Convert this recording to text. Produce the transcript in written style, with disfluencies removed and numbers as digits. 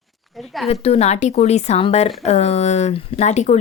ಇವತ್ತು ನಾಟಿ ಕೋಳಿ ಸಾಂಬಾರು, ನಾಟಿ ಕೋಳಿ.